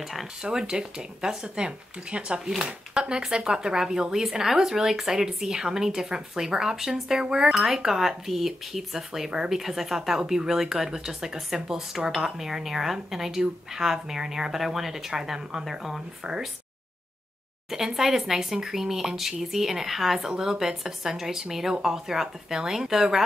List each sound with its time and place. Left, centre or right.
0.0 s speech: centre
0.4 s speech: centre
7.7 s speech: centre
9.3 s speech: centre
9.6 s speech: centre
17.6 s speech: centre